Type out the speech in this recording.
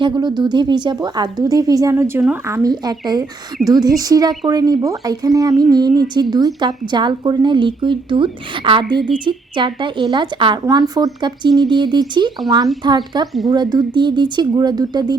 পিঠাগুলো দুধে ভিজাবো। আর দুধে ভিজানোর জন্য আমি একটা দুধের শিরা করে নিব। এখানে আমি নিয়ে নিচ্ছি 2 কাপ জাল করে নেয় লিকুইড দুধ, আর দিয়ে দিচ্ছি 4টা এলাচ, আর 1/4 কাপ চিনি দিয়ে দিচ্ছি, 1/3 কাপ গুঁড়া দুধ দিয়ে দিচ্ছি। গুঁড়া দুধটা দিলে